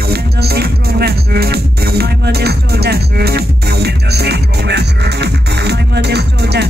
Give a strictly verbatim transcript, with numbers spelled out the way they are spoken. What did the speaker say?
And a speed romancer. I'm a disco dancer. And a speed romancer. I'm a disco dancer.